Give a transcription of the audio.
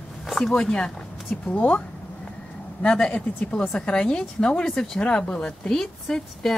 Сегодня тепло. Надо это тепло сохранить. На улице вчера было 35.